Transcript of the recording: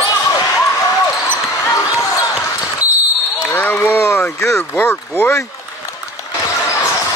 And one. Good work, boy.